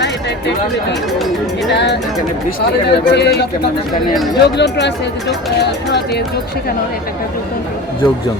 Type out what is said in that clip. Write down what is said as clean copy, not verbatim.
এটা একটা অ্যাক্টিভিটি। এটা যোগযন্ত্র আছে, যোগ সহজে যোগ শেখানোর এটা একটা যোগযন্ত্র। যোগজন।